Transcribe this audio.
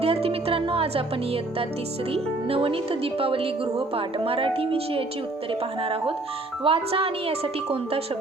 विद्यार्थी मित्रांनो, आज आपण इयत्ता तिसरी नवनीत दीपावली गृहपाठ मराठी विषयाची उत्तरे पाहणार आहोत. वाचा आणि यासाठी कोणता शब्द